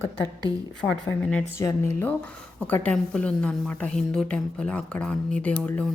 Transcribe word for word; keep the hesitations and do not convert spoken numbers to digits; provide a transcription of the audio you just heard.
ఒక thirty forty five minutes జర్నీలో ఒక టెంపుల్ ఉందన్నమాట, హిందూ టెంపుల్. అక్కడ అన్ని దేవుళ్ళు.